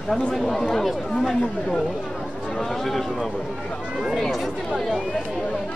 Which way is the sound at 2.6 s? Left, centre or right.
Centre.